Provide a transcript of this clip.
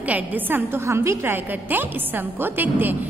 At this sum. तो हम भी ट्राई करते हैं, इस सम को देखते हैं।